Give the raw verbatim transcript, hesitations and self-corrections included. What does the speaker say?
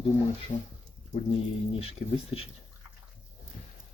Думаю, що однієї ніжки вистачить.